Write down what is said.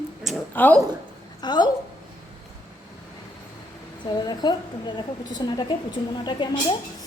আও আও। চলো দেখো, তোমরা দেখো পুচু সোনাটাকে, পুচু মোনাটাকে আমাদের।